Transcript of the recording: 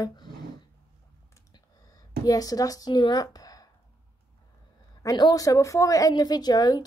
Yeah, so that's the new app. And also, before we end the video,